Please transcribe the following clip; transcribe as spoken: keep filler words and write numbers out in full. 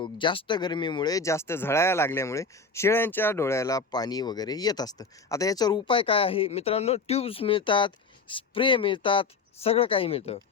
जास्त गरमीमुळे, जास्त झळायला लागल्यामुळे शेळ्यांच्या डोळ्याला पाणी वगैरे येत असतं. आता याच्यावर उपाय काय आहे मित्रांनो? ट्यूब्स मिळतात, स्प्रे मिळतात, सगळं काही मिळतं.